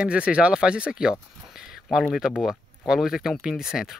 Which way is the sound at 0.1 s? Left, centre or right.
Right.